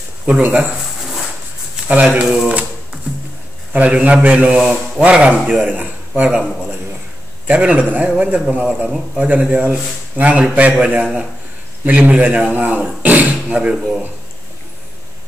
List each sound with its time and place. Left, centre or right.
0.4 s a man's voice: right
1.9 s a man's voice: right
3.7 s a man's voice: right
5.7 s speech: right
7.4 s a man's voice: centre
8.8 s a man's voice: centre
9.2 s a man's voice: right
13.7 s a man's voice: centre